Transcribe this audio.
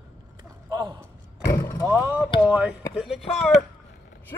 Oh, oh boy, hitting the car.